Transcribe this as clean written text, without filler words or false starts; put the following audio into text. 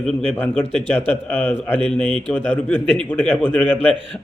अजून काही भानगड त्यांच्या हातात आलेली नाही किंवा दारू पिऊन त्यांनी कुठे काय गोंधळ घातला आहे.